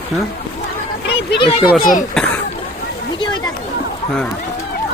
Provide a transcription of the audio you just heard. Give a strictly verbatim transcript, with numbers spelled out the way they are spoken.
হ্যাঁ, দেখতে পাচ্ছেন। হ্যাঁ।